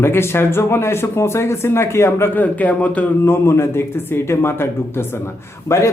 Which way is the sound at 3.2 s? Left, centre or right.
Left.